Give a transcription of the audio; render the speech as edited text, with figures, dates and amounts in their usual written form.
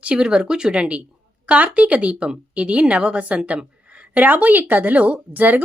చివరి వరకు చూడండి. కార్తీక దీపం, ఇది నవవసంతం. రాబోయే కథలో.